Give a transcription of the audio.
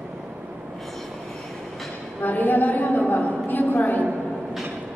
Maria Larionova, Ukraine.